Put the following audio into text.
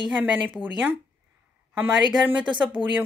है मैंने पूड़ियाँ। हमारे घर में तो सब पूड़ियों।